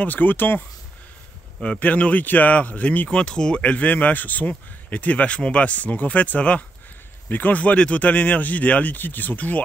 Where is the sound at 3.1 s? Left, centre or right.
Centre.